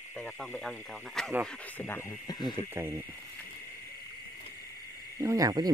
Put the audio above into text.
แต่ก็ต้องไปเอาอย่างเก่านะ เนาะ เสียดาย นี่ไกลๆ นี่ นี่เขาย่างไปนี่